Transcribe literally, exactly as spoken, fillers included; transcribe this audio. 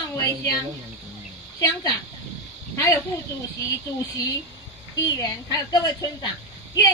壮围乡乡长，还有副主席、主席、议员，还有各位村长。愿。